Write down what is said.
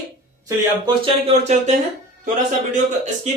चलिए अब क्वेश्चन की ओर चलते हैं। थोड़ा सा वीडियो को स्किप।